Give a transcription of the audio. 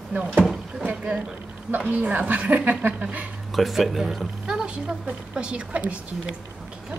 No, good girl. Not me lah. Quite fat this one. No, she's not fat, but she's quite mischievous. Okay, come.